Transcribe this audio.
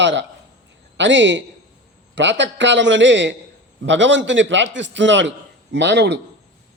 అని ప్రాతకాలములనే భగవంతుని ప్రార్థిస్తున్నాడు మానవుడు.